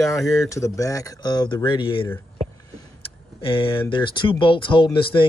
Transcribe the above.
Down here to the back of the radiator, and there's two bolts holding this thing.